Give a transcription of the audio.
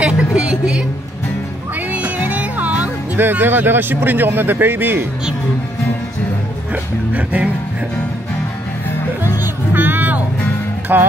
ไม่มีไม่ได้ท้อง 내가 씨 뿌린 적 없는데 baby. อิ่ม เพิ่งอิ่มข้าว ข้